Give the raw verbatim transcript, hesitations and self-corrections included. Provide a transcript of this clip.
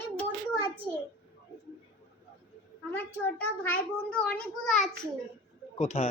বন্ধু আছে। আমার ছোট ভাই বন্ধু অনেকগুলো আছে। কোথায়?